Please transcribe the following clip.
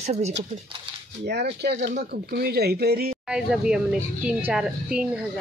सभी कपड़े। यार क्या करना, कमीज आई पेरी। गाइस अभी हमने 3-4 3,000।